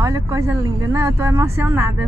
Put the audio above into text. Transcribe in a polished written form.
Olha que coisa linda. Não, eu tô emocionada.